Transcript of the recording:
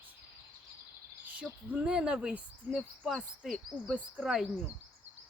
Щоб в ненависть не впасти у безкрайню.